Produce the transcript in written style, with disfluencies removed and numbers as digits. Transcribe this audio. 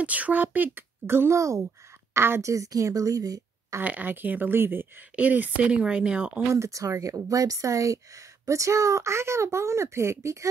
Tropicglow. I just can't believe it. I can't believe it. It is sitting right now on the Target website. But y'all, I got a bone to pick because